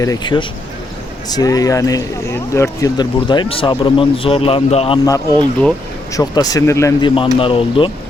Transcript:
Gerekiyor. Yani 4 yıldır buradayım. Sabrımın zorlandığı anlar oldu. Çok da sinirlendiğim anlar oldu.